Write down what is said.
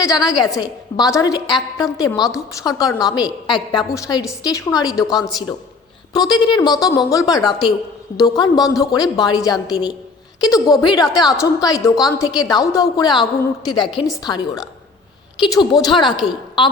জানা গেছে, বাজারের এক প্রান্তে মাধব সরকার নামে এক ব্যবসায়ীর স্টেশনারি দোকান ছিল। প্রতিদিনের মতো মঙ্গলবার রাতেও দোকান বন্ধ করে বাড়ি যান তিনি। কিন্তু গভীর রাতে আচমকাই দোকান থেকে দাউ দাউ করে আগুন উঠতে দেখেন স্থানীয়রা। কিছু বোঝার আগেই।